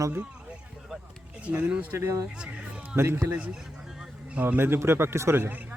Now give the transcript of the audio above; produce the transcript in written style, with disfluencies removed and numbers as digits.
অবধি? মেদিনীপুর স্টেডিয়ামে লিগ খেলেছি। ও, মেদিনীপুরে প্র্যাকটিস করেছো?